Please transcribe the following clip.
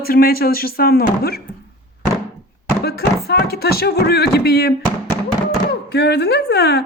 Batırmaya çalışırsam ne olur? Bakın, sanki taşa vuruyor gibiyim. Gördünüz mü?